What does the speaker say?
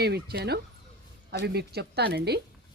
ఇచ్చాను, అవి మీకు చెప్తానండి.